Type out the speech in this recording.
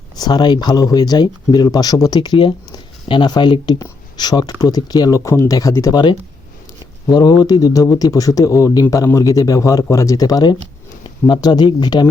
ছাড়াই ভালো হয়ে যায়। বিরল পার্শ্ব প্রতিক্রিয়া অ্যানাফাইলেকটিক শক প্রতিক্রিয়া লক্ষণ দেখা দিতে পারে। গর্ভবতী, দুগ্ধবতী পশুতে ও ডিমপাড়া মুরগিতে ব্যবহার করা যেতে পারে। মাত্রাধিক ভিটামিন।